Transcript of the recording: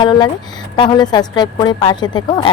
ভালো লাগে তাহলে সাবস্ক্রাইব করে পাশে থেকো।